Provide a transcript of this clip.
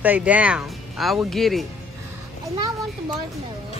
Stay down. I will get it. And I want the marshmallow.